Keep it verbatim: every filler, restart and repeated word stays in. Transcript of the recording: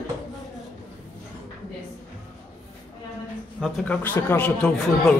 Znate kako se kaže to u fudbalu?